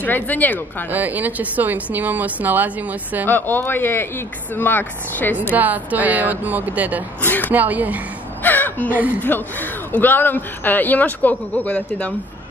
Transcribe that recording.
Raditi za njegov kanal. Inače s ovim snimamo, snalazimo se. Ovo je X Max 16. Da, to je od mog dede. Ne, ali je. Mobdel. Uglavnom, imaš koliko da ti dam?